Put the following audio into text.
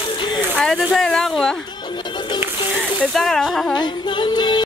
Ahora te sale el agua. Está grabado, ¿eh?